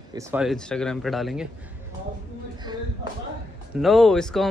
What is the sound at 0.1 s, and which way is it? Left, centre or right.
A man's voice, centre.